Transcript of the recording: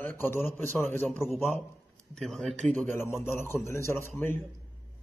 Agradezco a todas las personas que se han preocupado, que me han escrito, que le han mandado las condolencias a la familia.